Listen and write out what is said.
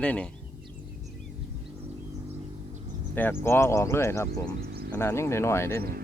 ได้นี่ แตกกอออกเลยครับผมขนาดยังน้อยๆได้นี่